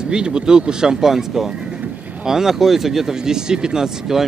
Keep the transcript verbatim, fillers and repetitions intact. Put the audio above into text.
Разбить бутылку шампанского. Она находится где-то в десяти-пятнадцати километрах.